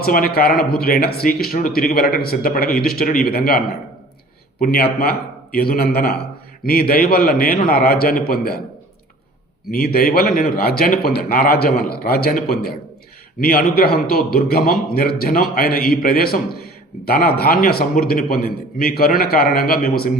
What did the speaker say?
మహోత్సవానికి కారణభూతుడైన శ్రీకృష్ణుడు తిరిగి వెళ్ళటానికి సిద్ధపడగా యుధిష్ఠిరుడు ఈ విధంగా అన్నాడు. పుణ్యాత్మ యదునందన, నీ దయ వల్ల నేను నా రాజ్యాన్ని పొందాను. నీ దయ వల్ల నేను రాజ్యాన్ని పొందాను. నా రాజ్యం వల్ల రాజ్యాన్ని పొందాడు. నీ అనుగ్రహంతో దుర్గమం నిర్జనం అయిన ఈ ప్రదేశం ధన ధాన్య సమృద్ధిని పొందింది. మీ కరుణ కారణంగా మేము